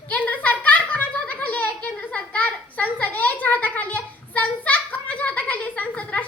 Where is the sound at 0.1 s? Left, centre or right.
Left.